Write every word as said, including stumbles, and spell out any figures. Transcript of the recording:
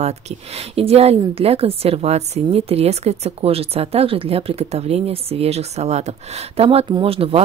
Идеально для консервации, не трескается кожица, а также для приготовления свежих салатов. Томат можно